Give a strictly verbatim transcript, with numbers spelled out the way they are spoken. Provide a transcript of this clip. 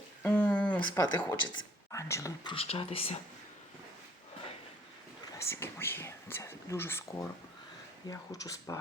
М, Спати хочеться. Анджелою прощатися. Любесики мої, це дуже скоро. Я хочу спати.